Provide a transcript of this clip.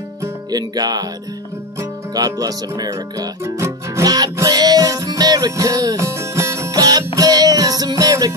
In God. God bless America. God bless America. God bless America.